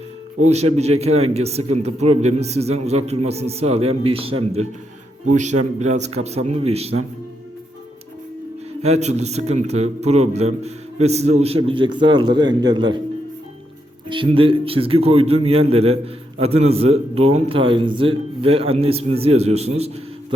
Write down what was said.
Oluşabilecek herhangi sıkıntı, problemin sizden uzak durmasını sağlayan bir işlemdir. Bu işlem biraz kapsamlı bir işlem. Her türlü sıkıntı, problem ve size oluşabilecek zararları engeller. Şimdi çizgi koyduğum yerlere adınızı, doğum tarihinizi ve anne isminizi yazıyorsunuz.